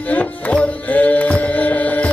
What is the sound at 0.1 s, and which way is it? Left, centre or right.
Music, left.